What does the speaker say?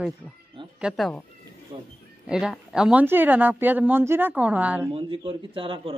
କହିଥିଲ କେତେ ହବ ଏଇଟା? ମଞ୍ଜି ଏଇଟା ନା ପିଆଜ ମଞ୍ଜି ନା କ'ଣ? ଆର ମଞ୍ଜି କରିକି ଚାରା କର।